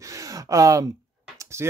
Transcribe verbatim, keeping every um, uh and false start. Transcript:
Um, so